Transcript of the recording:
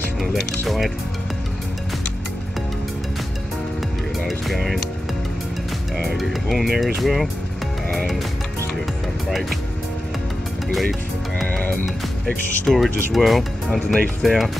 On the left side. You got those going. You got your horn there as well. See your front brake, I believe. Extra storage as well underneath there.